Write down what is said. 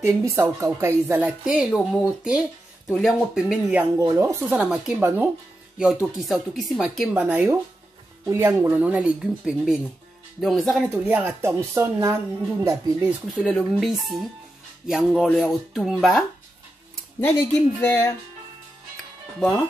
Te mbisa okauka ezala te, eloko moko te. Tolia yango pembeni ya ngolo. So oza na makemba no ya otokisa, otokisi makemba na yo, olia ngolo na yo na légume pembeni. Donc ezaka nde toliaka thomson na ndunda pembeni. Sikoyo biso lelo mbisi ya ngolo ya kotumba na légume vert. Bon.